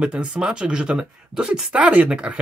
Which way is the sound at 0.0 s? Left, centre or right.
Right.